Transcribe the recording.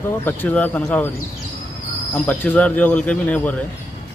तो 25,000 तनख्वाह हो रही, हम 25,000 दिया बोल के भी नहीं बोल रहे।